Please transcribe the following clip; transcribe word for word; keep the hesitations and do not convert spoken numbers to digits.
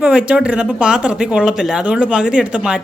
ഇപ്പോൾ വെച്ചോണ്ടിരുന്നപ്പോൾ പാത്രത്തിൽ കൊള്ളത്തില്ല, അതുകൊണ്ട് പകുതി എടുത്ത് മാറ്റി.